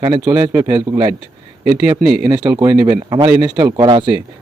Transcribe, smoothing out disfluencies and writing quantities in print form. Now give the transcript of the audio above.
এখানে চলে আসবে ফেসবুক লাইট। এটি আপনি ইনস্টল করে নেবেন। আমার ইনস্টল করা আছে।